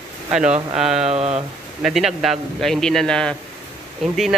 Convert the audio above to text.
Ano, na dinagdag, hindi na.